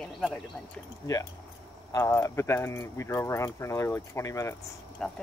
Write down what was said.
In another dimension. Yeah. But then we drove around for another like 20 minutes. Nothing.